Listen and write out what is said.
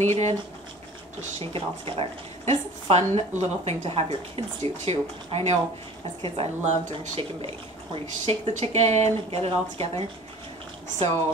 Needed, just shake it all together. This is a fun little thing to have your kids do too. I know as kids I love doing shake and bake, where you shake the chicken, get it all together. So.